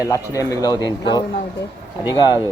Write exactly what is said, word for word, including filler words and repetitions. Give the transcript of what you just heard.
లక్షలు ఏం మిగిలవు దీంట్లో. అది కాదు.